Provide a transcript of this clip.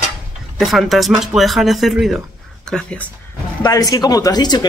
De fantasmas, ¿puedo dejar de hacer ruido? Gracias. Vale, es que como tú has dicho que